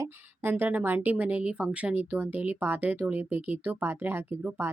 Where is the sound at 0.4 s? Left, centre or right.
Right.